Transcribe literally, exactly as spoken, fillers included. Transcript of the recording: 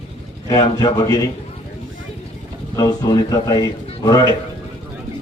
हे आमच्या भगिनी सौ सुनीताताई बोराडे.